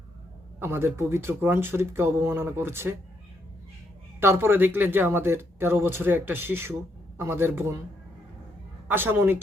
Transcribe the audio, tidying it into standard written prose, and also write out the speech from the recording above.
আমাদের পবিত্র কোরআন শরীফকে অবমাননা করছে। তারপরে দেখলেন যে আমাদের 13 বছরের একটা শিশু, আমাদের বোন আশামণি।